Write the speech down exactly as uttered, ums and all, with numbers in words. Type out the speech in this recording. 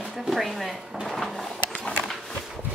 To frame it and do that.